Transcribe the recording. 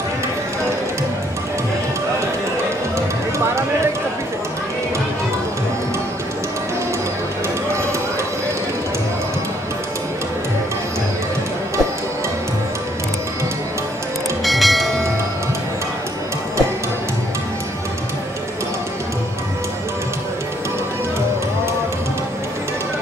12 minute 26।